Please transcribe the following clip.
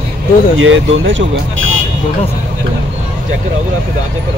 ये दोनों चौका? दोनों। चेक कराओ, आपके दांत चेक कराओ।